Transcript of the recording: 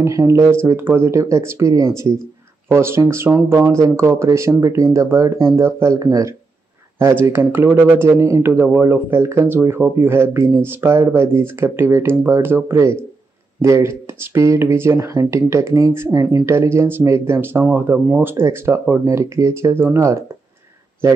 Handlers with positive experiences, fostering strong bonds and cooperation between the bird and the falconer. As we conclude our journey into the world of falcons, we hope you have been inspired by these captivating birds of prey. Their speed, vision, hunting techniques, and intelligence make them some of the most extraordinary creatures on earth. Let